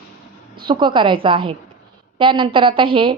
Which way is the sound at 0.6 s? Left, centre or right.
Centre.